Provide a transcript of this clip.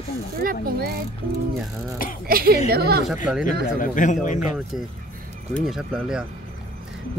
Nhà sắp lại lên là một câu chị quý nhà sắp lại liền.